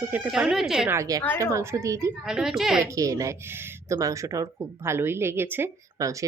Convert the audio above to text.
খেতে পারে না, এর জন্য আগে একটা মাংস দিয়ে দিই, টুকটুক করে খেয়ে নেয়। তো মাংসটা ওর খুব ভালোই লেগেছে। মাংসের।